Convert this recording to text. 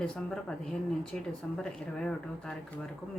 December 15 నుంచి December 21వ తారీఖు వరకు.